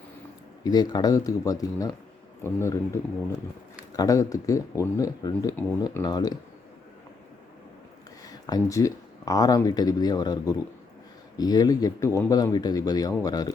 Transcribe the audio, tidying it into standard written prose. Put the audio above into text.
இதே கடகத்துக்கு பார்த்தீங்கன்னா 1 2 3, கடகத்துக்கு 1 2 3 4 5 6ஆம் வீட்டு அதிபதியாக வரார் குரு. 7 8 9ஆம் வீட்டு அதிபதியாகவும் வராரு.